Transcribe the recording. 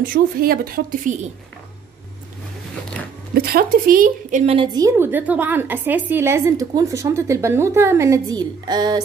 نشوف هي بتحط فيه إيه. بتحط فيه المناديل، وده طبعا أساسي لازم تكون في شنطة البنوتة مناديل.